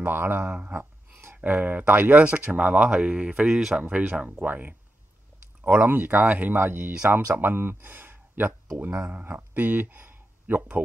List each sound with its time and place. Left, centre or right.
0.0 s speech: right
0.4 s speech: right
0.7 s speech: right; by 3.8 s centre
3.9 s speech: right
7.8 s a sound: right
8.7 s speech: right